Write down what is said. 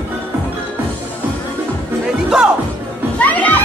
Ready, go!